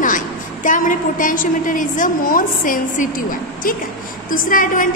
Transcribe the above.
नाही. त्यामुळे potentiometer is a more sensitive आहे. ठीक आहे. दुसरा ॲडव्हान्टेज.